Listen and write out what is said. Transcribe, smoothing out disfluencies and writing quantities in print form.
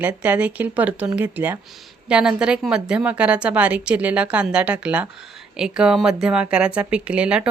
त्या देखील परतून घेतल्या. त्यानंतर एक मध्यम आकाराचा बारीक चिरलेला कांदा टाकला, एक मध्यम आकाराचा पिकलेला.